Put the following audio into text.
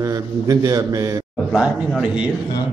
Den der med Forplejning og det hele. Ja.